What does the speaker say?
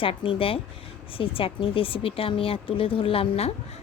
চাটনি দেয়। সেই চাটনি রেসিপিটা আমি আর তুলে ধরলাম না।